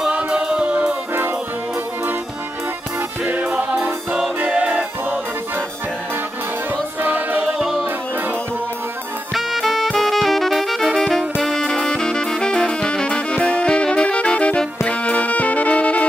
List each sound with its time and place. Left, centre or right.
0.1 s music: right
3.3 s music: right
7.0 s music: right
7.5 s music: centre
9.3 s music: centre
11.4 s saxophone: centre
11.9 s music: centre